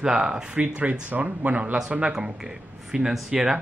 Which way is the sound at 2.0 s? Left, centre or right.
Centre.